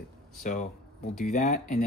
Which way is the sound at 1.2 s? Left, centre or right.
Left.